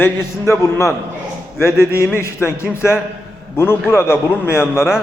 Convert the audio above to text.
Meclisinde bulunan ve dediğimi işiten kimse bunu burada bulunmayanlara.